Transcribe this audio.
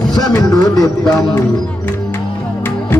Fɛn min don, o de ye bamu ye.